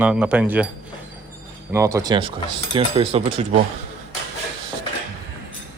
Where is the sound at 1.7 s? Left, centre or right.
Centre.